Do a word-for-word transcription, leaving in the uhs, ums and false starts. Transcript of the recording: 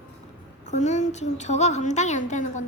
그거는 지금 저가 감당이 안 되는 건데.